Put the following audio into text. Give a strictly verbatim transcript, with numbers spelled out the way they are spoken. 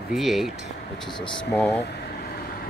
V eight, which is a small